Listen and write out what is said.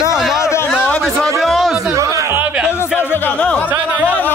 Não, 9 a 9, sobe 11. Você não sabe jogar, não?